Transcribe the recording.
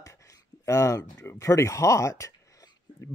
Pretty hot.